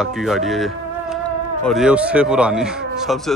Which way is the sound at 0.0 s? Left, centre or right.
Centre.